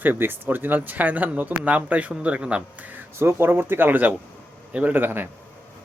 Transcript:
Fabrics, original চায়নার নতুন নামটাই সুন্দর একটা নাম। সো পরবর্তী কালারে যাবো। এবার এটা দেখেন।